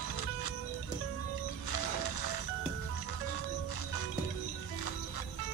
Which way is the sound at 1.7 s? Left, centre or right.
Left.